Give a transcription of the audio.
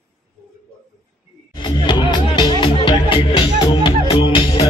Tum.